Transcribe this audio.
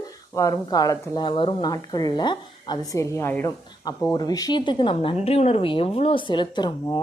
வரும் காலத்தில், வரும் நாட்களில் அது சரியாயிடும். அப்போ ஒரு விஷயத்துக்கு நம்ம நன்றி உணர்வு எவ்வளோ செலுத்துகிறோமோ.